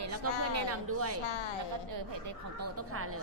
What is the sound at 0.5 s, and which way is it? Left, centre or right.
Speech, right.